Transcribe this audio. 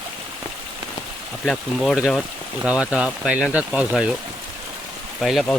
आपल्या कुंभवड गावात पहिल्यांदाच पाऊस आहे हो. पहिल्या पाऊस.